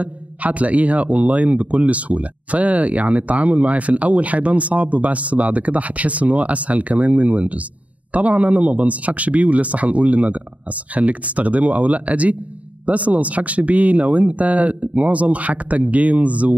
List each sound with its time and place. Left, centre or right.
0.0 s speech: right